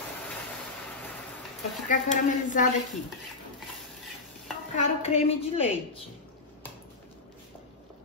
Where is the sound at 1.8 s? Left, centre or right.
Left.